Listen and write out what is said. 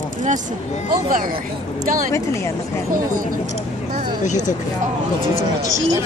Over. Done.